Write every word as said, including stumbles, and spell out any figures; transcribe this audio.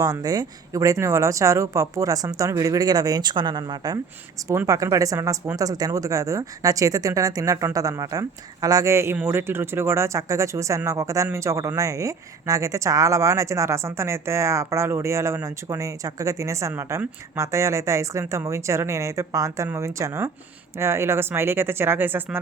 బాగుంది. ఇప్పుడైతే నేను ఉలవచారు, పప్పు, రసంతో విడివిడిగా ఇలా వేయించుకున్నాను అనమాట. స్పూన్ పక్కన పడేసాను, నా స్పూన్తో అసలు తినబుద్ది కాదు, నా చేతి తింటేనే తిన్నట్టు ఉంటుంది అనమాట. అలాగే ఈ మూడిట్ల రుచులు కూడా చక్కగా చూశాను. నాకు ఒకదాని మించి ఒకటి ఉన్నాయి. నాకైతే చాలా బాగా నచ్చింది. ఆ రసంతోనైతే ఆ అప్పడాలు, ఉడియాలు అవన్నీ నంచుకొని చక్కగా తినేసాను అనమాట. మా అత్తయ్యలు అయితే ఐస్ క్రీమ్తో ముగించారు, నేనైతే పాన్తో ముగించాను. ఇలాగ స్మైలీకి అయితే చిరాకు వేసేస్తున్నారు.